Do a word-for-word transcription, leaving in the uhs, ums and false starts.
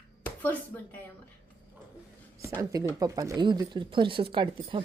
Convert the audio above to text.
फर्श बनता है हमारा. सांगते मी पप्पांना, येऊ दे, तुझं फरसच काढते, थांब.